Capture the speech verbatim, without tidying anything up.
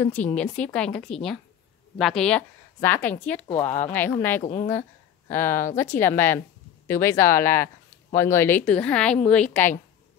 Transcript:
Chương trình miễn ship các anh các chị nhé. Và cái giá cành chiết của ngày hôm nay cũng uh, rất chi là mềm. Từ bây giờ là mọi người lấy từ hai mươi cành.